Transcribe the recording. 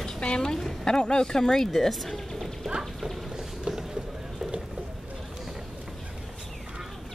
Family? I don't know. Come read this.